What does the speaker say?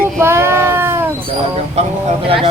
Bags. Talagang pang talaga.